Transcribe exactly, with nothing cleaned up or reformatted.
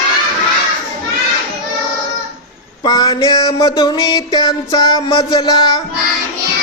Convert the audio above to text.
पाण्यामधून त्यांचा मजला.